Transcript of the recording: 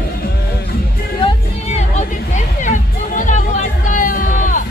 언니 어제 대수랑 응원하고 왔어요.